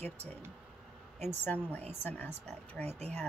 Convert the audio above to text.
Gifted in some way, some aspect, right? They